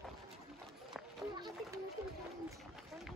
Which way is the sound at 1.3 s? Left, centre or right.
Centre.